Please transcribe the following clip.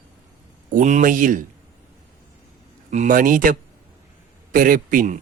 உண்மையில் மனித பிறப்பின்.